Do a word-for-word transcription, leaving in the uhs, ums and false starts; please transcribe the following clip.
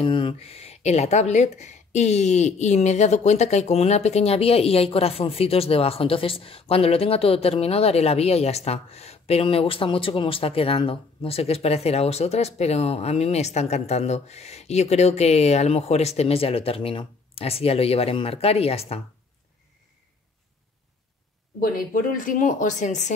En, en la tablet y, y me he dado cuenta que hay como una pequeña vía y hay corazoncitos debajo. Entonces, cuando lo tenga todo terminado, haré la vía y ya está. Pero me gusta mucho cómo está quedando. No sé qué os parecerá a vosotras, pero a mí me está encantando. Y yo creo que a lo mejor este mes ya lo termino. Así ya lo llevaré a enmarcar y ya está. Bueno, y por último os enseño.